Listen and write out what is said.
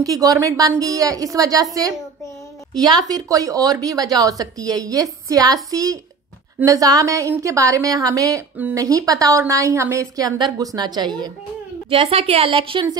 की गवर्नमेंट बन गई है इस वजह से, या फिर कोई और भी वजह हो सकती है। ये सियासी निज़ाम है, इनके बारे में हमें नहीं पता और ना ही हमें इसके अंदर घुसना चाहिए। जैसा कि इलेक्शन से।